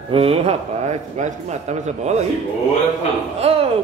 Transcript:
Ô, rapaz, quase que matava essa bola, hein? Segura, pô. Ô,